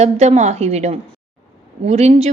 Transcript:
நிசப்தமாகிவிடும். உறிஞ்சு.